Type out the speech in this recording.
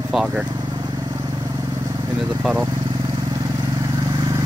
Fogger into the puddle.